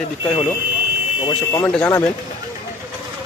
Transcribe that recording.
বিক্রয় হলো অবশ্য কমেন্টে জানাবেন।